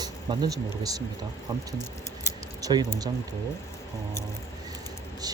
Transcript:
맞는지 모르겠습니다. 아무튼 저희 농장도